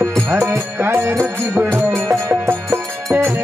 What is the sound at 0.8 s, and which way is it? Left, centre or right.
Music, right.